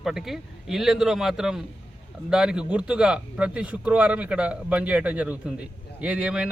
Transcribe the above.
ఇప్పటికీ ఇల్లెందులో మాత్రం దానికి గుర్తుగా ప్రతి శుక్రవారం ఇక్కడ బంద్ చేయడం జరుగుతుంది. ఏది ఏమైనా.